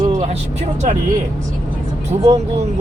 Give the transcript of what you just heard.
한 10kg짜리 두 번 구운.